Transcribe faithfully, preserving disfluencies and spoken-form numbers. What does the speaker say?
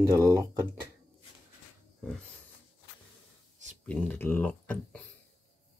Spindle locked. Spindle locked.